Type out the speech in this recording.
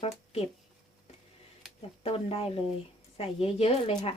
ก็เก็บ จากต้นได้เลย ใส่เยอะๆเลยค่ะ